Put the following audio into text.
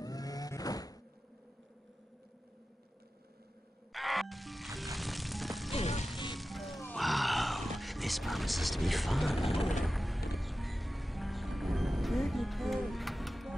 Wow, this promises to be fun.